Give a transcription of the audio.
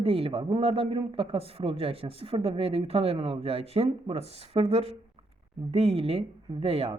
Değili var. Bunlardan biri mutlaka 0 olacağı için 0 da V'de yutan eleman olacağı için burası 0'dır. Değili veya